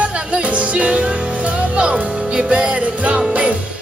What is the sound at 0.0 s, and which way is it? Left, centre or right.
Music, right.